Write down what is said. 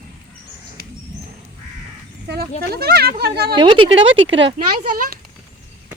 चला चला चला, आप घर घर. ते बघ तिकडं, बघ तिकडं. नाही, चला.